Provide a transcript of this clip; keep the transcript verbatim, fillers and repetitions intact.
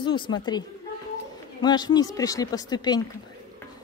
Внизу смотри. Мы аж вниз пришли по ступенькам.